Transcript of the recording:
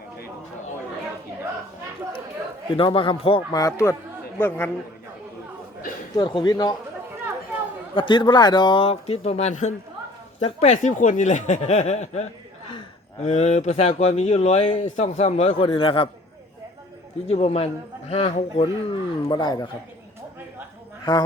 พี่น้องมาคำพอกมาตรวจเบื้องกัน ตรวจโควิดเนาะ ก็ติดบ่หลายดอกติดประมาณนั้น จัก80คนนี่แหละ เออประชากรมีอยู่100 200-300คนนี่แหละครับ ติดอยู่ประมาณ5-6คนบ่ได้ดอกครับ 5